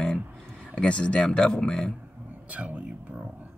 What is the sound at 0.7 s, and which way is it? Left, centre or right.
Speech, left.